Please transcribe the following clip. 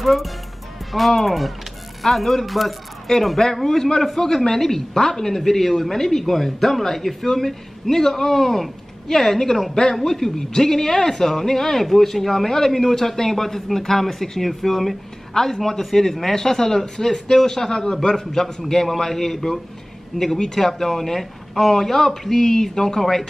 Bro. I noticed, but hey, them Baton Rouge motherfuckers, man, they be bopping in the videos, man. They be going dumb, like, you feel me? Nigga, yeah, nigga, don't Baton Rouge people be jigging their ass off. Nigga, I ain't bullshitting y'all, man. Y'all let me know what y'all think about this in the comment section, you feel me? I just want to say this, man. Shouts out to, still shouts out to the brother from dropping some game on my head, bro. Nigga, we tapped on that. Y'all please don't come right.